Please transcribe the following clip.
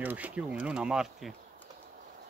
Eu știu, în luna martie.